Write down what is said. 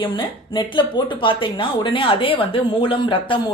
நெட்ல போட்டு பார்த்தீங்கன்னா உடனே அதே வந்து மூலம், ரத்த.